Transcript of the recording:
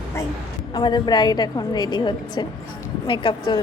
By. আমাদের bride এখন ready হচ্ছে, মেকআপ চলছে।